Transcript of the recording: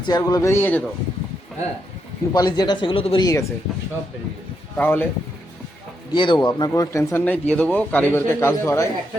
চেয়ারগুলো বেরিয়ে গেছে তো? হ্যাঁ। কিউ পালিশ যেটা সেগুলো তো বেরিয়ে গেছে। সব বেরিয়ে গেছে। তাহলে দিয়ে দেবো, আপনার কোনো টেনশন নেই, দিয়ে দেবো। কারিগরকে কাজ ধরাই। একটা।